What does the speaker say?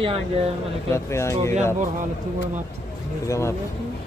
Yangi, mana Yangi, Ham bor, hali tugamabdi. Tugamabdi.